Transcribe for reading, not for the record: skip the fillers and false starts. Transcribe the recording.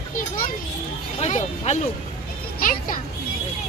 ওই তো ভালুক।